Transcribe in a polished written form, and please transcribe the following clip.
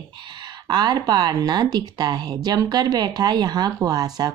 Are पार न दिखता है, जमकर बैठा यहाँ कुहासा।